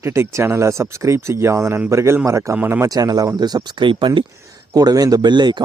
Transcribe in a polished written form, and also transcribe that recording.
Tech சேனலை subscribe செய்யாத நண்பர்கள் மறக்காமல் நம்ம சேனலை வந்து சப்ஸ்கிரைப் பண்ணி கூடவே இந்த பெல் ஐக்கான்.